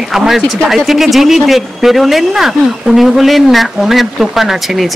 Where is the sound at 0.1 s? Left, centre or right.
Centre.